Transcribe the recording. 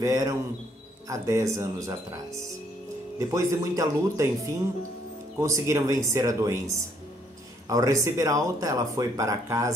Tiveram há 10 anos atrás. Depois de muita luta, enfim, conseguiram vencer a doença. Ao receber alta, ela foi para casa.